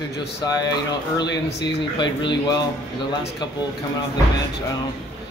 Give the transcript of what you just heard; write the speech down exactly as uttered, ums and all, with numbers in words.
Josiah, you know, early in the season he played really well. The last couple coming off the bench, I don't.